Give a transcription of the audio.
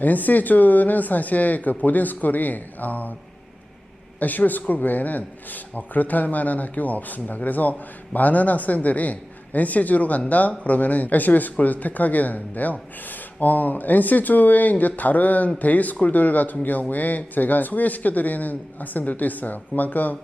NC주는 사실 그 boarding school이 애슈빌 School 외에는 그렇다 할 만한 학교가 없습니다. 그래서 많은 학생들이 NC주로 간다 그러면은 애슈빌 School 택하게 되는데요. NC주의 이제 다른 day school들 같은 경우에 제가 소개시켜 드리는 학생들도 있어요. 그만큼.